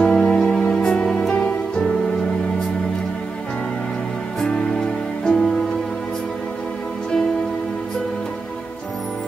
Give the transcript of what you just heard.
(no speech)